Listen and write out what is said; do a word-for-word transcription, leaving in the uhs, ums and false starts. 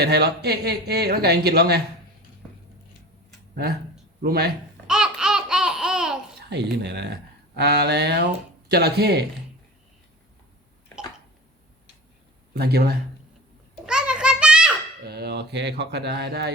ไทยร้องเอ๊ะเอ๊ะเอ๊ะแล้วไก่อังกฤษร้องไง นะรู้ไหม เอกเอกเอกเอก ใช่ที่ไหนนะอ่าแล้วจระเข้ ภาษาอังกฤษว่าอะไร ก็จะก็ได้ เออโอเค crocodile ได้